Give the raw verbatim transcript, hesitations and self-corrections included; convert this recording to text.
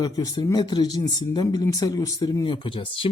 Gösterim metre cinsinden bilimsel gösterimini yapacağız. Şimdi